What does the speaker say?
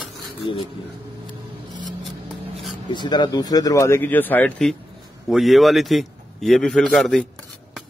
ये देखिए, इसी तरह दूसरे दरवाजे की जो साइड थी वो ये वाली थी, ये भी फिल कर दी।